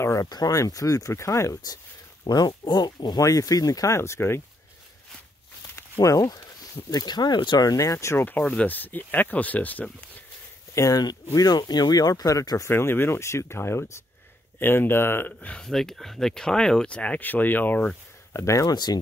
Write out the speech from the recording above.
Are a prime food for coyotes. Well, why are you feeding the coyotes, Greg? Well, the coyotes are a natural part of this ecosystem. And we don't, you know, we are predator friendly. We don't shoot coyotes. And the coyotes actually are a balancing